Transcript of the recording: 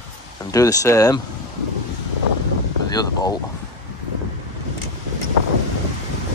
And do the same with the other bolt.